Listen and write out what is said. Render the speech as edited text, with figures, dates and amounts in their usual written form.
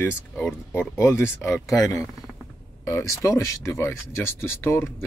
Disk or all these are kind of storage device just to store the.